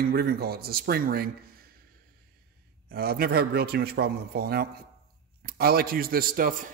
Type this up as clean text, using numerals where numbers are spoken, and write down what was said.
Whatever you can call it. It's a spring ring. I've never had real too much problem with them falling out. I like to use this stuff.